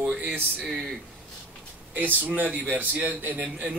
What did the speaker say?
Es una diversidad. En